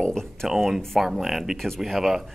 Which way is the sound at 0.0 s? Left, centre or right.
Centre.